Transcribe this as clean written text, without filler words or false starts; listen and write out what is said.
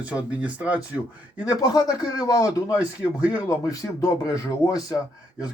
Цю адміністрацію і непогано керувала Дунайським гирлом, і всім добре жилося. Я